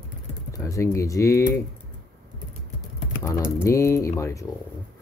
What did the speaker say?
잘생기지 않았니? 이 말이죠.